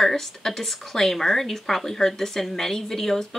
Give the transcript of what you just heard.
First, a disclaimer, and you've probably heard this in many videos